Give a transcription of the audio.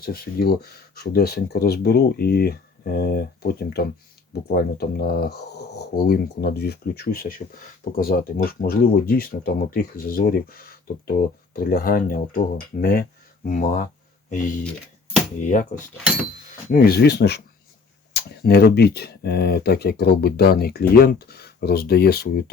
Це все діло швидесенько розберу і потім там буквально там на хвилинку, на дві включуся, щоб показати. Можливо, дійсно там отих зазорів, тобто прилягання отого немає. І якось так. Ну і звісно ж, не робіть так, як робить даний клієнт, роздає свою.